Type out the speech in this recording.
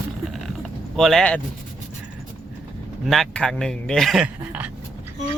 บ่แล้ว หนักข้างหนึ่งเด้